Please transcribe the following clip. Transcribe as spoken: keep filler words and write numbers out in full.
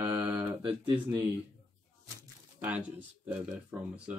Uh, they're Disney badges. They're, they're from a certain.